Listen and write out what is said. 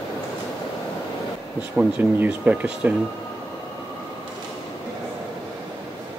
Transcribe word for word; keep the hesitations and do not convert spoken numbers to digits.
This one's in Uzbekistan.